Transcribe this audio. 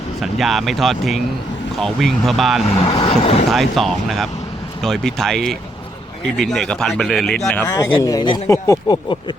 สัญญาไม่ทอดทิ้งขอวิ่งเพื่อบ้านสุขสุดท้าย2นะครับ โดยพี่ไทย พี่บินเอกพันธ์บรรลือฤทธิ์นะครับ โอ้โห